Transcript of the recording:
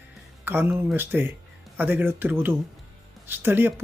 ಕಾನೂನು ವ್ಯವಸ್ಥೆ ಹದಗೆಡುತ್ತಿರುವುದು ಸ್ಥಳೀಯ.